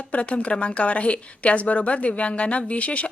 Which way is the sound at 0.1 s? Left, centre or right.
Left.